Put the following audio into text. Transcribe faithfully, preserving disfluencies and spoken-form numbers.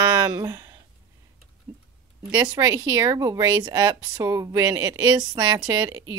Um, this right here will raise up so when it is slanted,